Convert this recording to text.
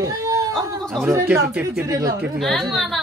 हाम्रो केपीको।